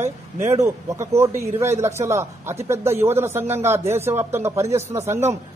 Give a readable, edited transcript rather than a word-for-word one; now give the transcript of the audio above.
నేడు 1,25,00,000 అతిపెద్ద యువజన సంఘంగా దేశవ్యాప్తంగా పనిచేస్తున్న సంఘం.